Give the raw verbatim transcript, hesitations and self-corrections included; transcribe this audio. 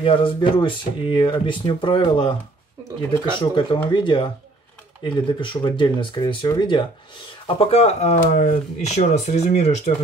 Я разберусь и объясню правила, и допишу к этому видео, или допишу в отдельное, скорее всего, видео. А пока э, еще раз резюмирую, что я